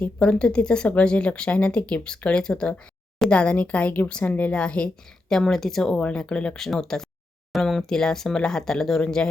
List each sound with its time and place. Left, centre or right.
0.2 s speech: centre
5.3 s a woman's voice: centre